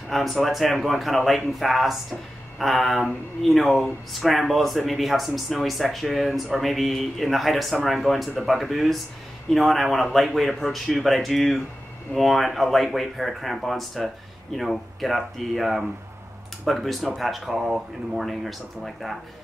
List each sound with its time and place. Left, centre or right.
0.1 s speech: centre